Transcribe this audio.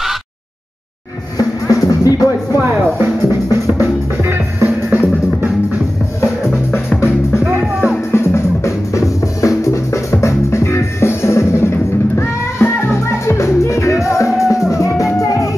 B-boy Smile.